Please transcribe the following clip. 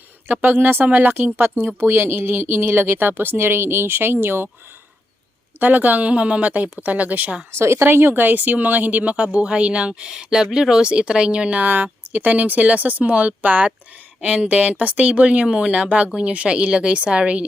Kapag nasa malaking pot nyo po yan inilagay tapos ni rain and shine nyo, talagang mamamatay po talaga siya. So, itry nyo guys, yung mga hindi makabuhay ng Lovely Rose, itry nyo na itanim sila sa small pot and then pa-stable nyo muna bago nyo siya ilagay sa rain.